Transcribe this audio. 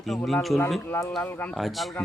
3 দিন চলবে। আজ।